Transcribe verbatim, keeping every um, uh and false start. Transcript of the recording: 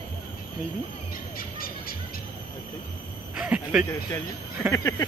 Maybe? I think. I'm not gonna tell you.